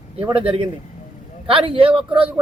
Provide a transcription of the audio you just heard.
ఇవ్వడం జరిగింది. కానీ ఏ ఒక్కరోజు.